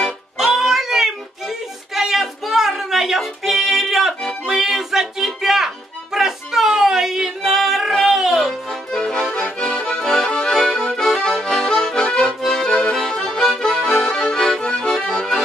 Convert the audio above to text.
Олимпийская сборная, вперёд! Мы за тебя, простой народ!